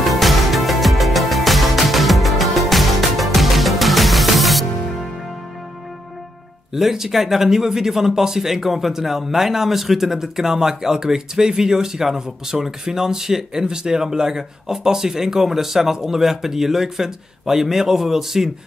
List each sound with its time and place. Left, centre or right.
0.0 s music: centre
6.7 s speech: centre